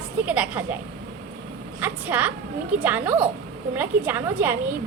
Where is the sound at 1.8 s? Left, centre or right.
Centre.